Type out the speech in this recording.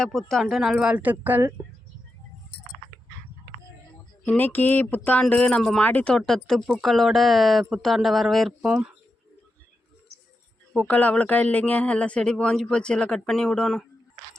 புத்தாண்டு நல்வாழ்த்துக்கள். இன்னைக்கு புத்தாண்டு நம்ம மாடி தோட்டத்து பூக்களோட புத்தாண்டை வரவேற்போம். பூக்கள் அவ்வளோக்கா இல்லைங்க, எல்லாம் செடி போஞ்சு போச்சு, எல்லாம் கட் பண்ணி விடணும்.